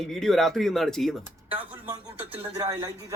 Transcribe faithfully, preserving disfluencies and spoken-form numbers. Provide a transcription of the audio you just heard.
ഈ വീഡിയോ രാത്രി നിന്നാണ് ചെയ്യുന്നത്. രാഹുൽ മാങ്കൂട്ടത്തിനെതിരായ ലൈംഗിക.